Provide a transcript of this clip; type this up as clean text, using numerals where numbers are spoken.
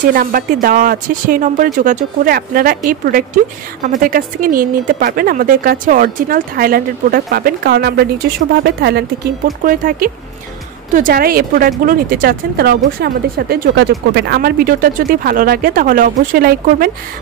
যে নাম্বারটি দেওয়া আছে সেই নম্বরে যোগাযোগ করে আপনারা এই প্রোডাক্টটি আমাদের কাছ থেকে নিয়ে নিতে পারবেন। আমাদের কাছে অরিজিনাল থাইল্যান্ডের প্রোডাক্ট পাবেন, কারণ আমরা নিজস্বভাবে থাইল্যান্ড থেকে ইম্পোর্ট করে থাকি। তো যারা এই প্রোডাক্টগুলো নিতে চাচ্ছেন তারা অবশ্যই আমাদের সাথে যোগাযোগ করবেন। আমার ভিডিওটা যদি ভালো লাগে তাহলে অবশ্যই লাইক করবেন।